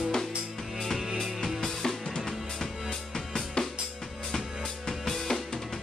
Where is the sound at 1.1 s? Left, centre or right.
Centre.